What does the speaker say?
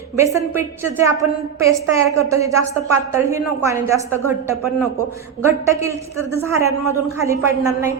बेसन पीठचे जे आपण पेस्ट तयार करतो ते जास्त पातळही नको आणि जास्त घट्ट पण नको. घट्ट केली तर झाऱ्यांमधून खाली पडणार नाही.